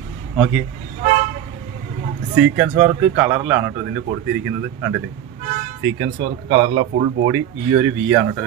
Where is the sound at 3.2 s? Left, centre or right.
Centre.